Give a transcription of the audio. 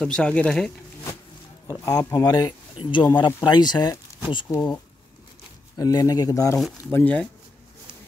सबसे आगे रहे और आप हमारे जो हमारा प्राइस है उसको लेने के हकदार बन जाए।